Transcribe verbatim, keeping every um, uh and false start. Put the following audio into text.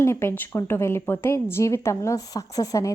పెంచుకుంటూ వెళ్ళిపోతే జీవితంలో సక్సెస్ అనేది.